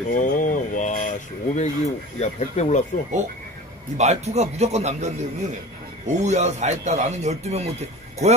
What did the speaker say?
와, 500이, 야, 100배 올랐어. 어? 이 말투가 무조건 남잔데, 형님. 오우야, 다 했다. 나는 12명 못해. 고향.